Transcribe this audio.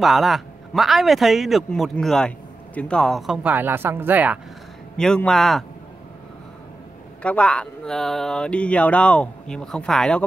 Bảo là mãi mới thấy được một người, chứng tỏ không phải là xăng rẻ. Nhưng mà các bạn đi nhiều đâu, nhưng mà không phải đâu.